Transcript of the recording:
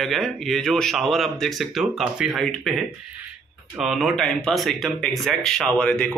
गया है। ये जो शावर आप देख सकते हो काफ़ी हाइट पे है, no time pass, एकदम एग्जैक्ट शावर है। देखो।